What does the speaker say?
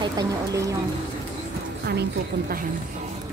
Kita nyo uli yung aming pupuntahan.